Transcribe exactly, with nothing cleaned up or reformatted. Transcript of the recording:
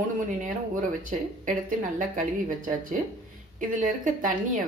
மூணு மணி நேரம் ஊற வச்சு எடுத்து நல்லா கழுவி வச்சாச்சு. இதில் இருக்க தண்ணியை